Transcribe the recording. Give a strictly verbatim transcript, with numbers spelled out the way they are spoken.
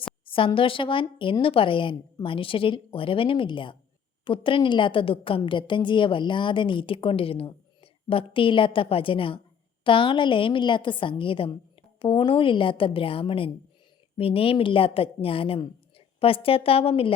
സന്തോഷവാൻ എന്നു പറയാൻ മനുഷ്യരിൽ ഒരവനുമില്ല. പുത്രനില്ലാത്ത ദുഃഖം രത്തൻജിയെ വല്ലാതെ നീറ്റിക്കൊണ്ടിരുന്നു. ഭക്തിയില്ലാത്ത ഭജന, താളലയമില്ലാത്ത സംഗീതം, പൂണൂലില്ലാത്ത ബ്രാഹ്മണൻ, വിനയമില്ലാത്ത ജ്ഞാനം, പശ്ചാത്താപമില്ലാത്ത.